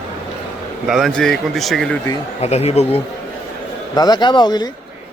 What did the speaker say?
दादांची 2900 गेली होती. आता ही बघू. दादा, काय भाव गेली?